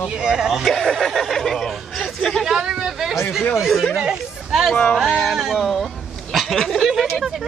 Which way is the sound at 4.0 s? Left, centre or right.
Centre.